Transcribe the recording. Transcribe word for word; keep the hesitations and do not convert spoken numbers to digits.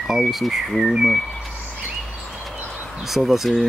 Alles aufräumen, so dass ich